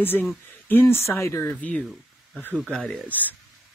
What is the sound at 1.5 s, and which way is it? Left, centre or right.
Speech, centre.